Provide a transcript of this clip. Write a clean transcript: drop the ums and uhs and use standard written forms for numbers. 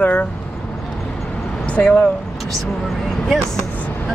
Say hello. Yes.